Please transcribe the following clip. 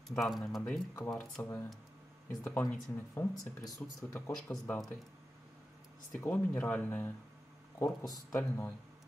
Данная модель кварцевая. Из дополнительных функций присутствует окошко с датой. Стекло минеральное, корпус стальной.